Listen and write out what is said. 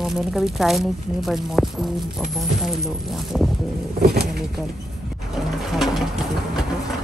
मैंने कभी ट्राई नहीं की है, बट मोस्टली बहुत सारे लोग यहाँ पे ऐसे रोटियाँ लेकर खाते हैं, सीधे को।